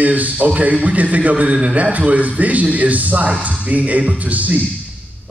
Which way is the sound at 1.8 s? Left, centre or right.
Right.